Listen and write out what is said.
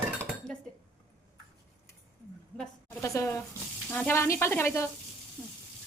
बस ते बस. आता तसं हां, ठेवा नीट पालथं ठेवायचं.